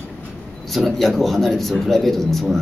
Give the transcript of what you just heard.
その役を離れて、そのプライベートでもそうなん。